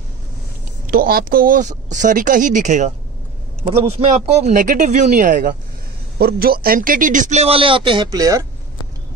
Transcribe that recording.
तो आपको वो सरीका ही दिखेगा, मतलब उसमें आपको नेगेटिव व्यू नहीं आएगा। और जो MKT display वाले आते हैं प्लेयर,